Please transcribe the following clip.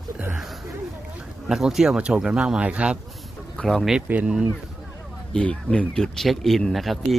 นักท่องเที่ยวมาชมกันมากมายครับ คลองนี้เป็น อีกหนึ่งจุดเช็คอินนะครับที่